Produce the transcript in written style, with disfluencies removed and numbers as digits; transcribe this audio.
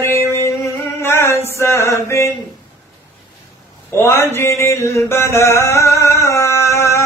من نسب واجل البلاء.